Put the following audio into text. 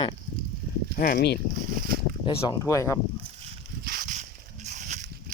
5 มีด ได้2ถ้วยครับ